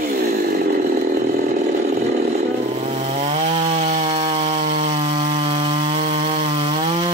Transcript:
(no speech)